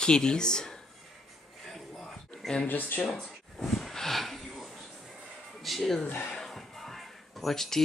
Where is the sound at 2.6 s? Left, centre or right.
Left.